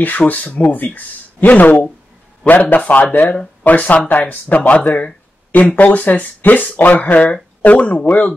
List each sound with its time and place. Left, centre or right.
0.3 s speech: left